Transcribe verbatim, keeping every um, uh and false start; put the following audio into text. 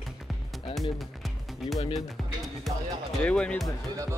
Hamid. Il est où Hamid? Il est où Hamid?